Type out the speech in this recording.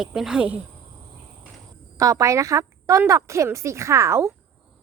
ล็กไปหน่อย ต่อไปนะครับ ต้นดอกเข็มสีขาว